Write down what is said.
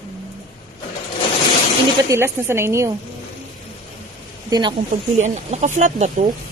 Hindi pa tilas na sanay niyo. Hindi na akong pagpilian. Naka-flat ba to?